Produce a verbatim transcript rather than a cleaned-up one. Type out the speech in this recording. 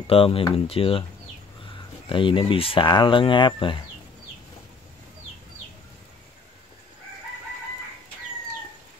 Tôm thì mình chưa, tại vì nó bị xả lấn áp rồi.